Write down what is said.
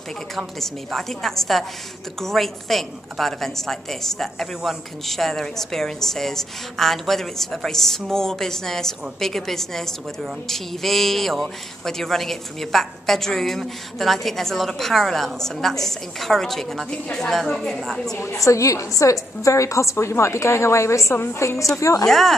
Bigger companies than me, but I think that's the great thing about events like this, that everyone can share their experiences, and whether it's a very small business or a bigger business, or whether you're on TV or whether you're running it from your back bedroom, then I think there's a lot of parallels, and that's encouraging, and I think you can learn a lot from that. So it's very possible you might be going away with some things of your own. Yeah.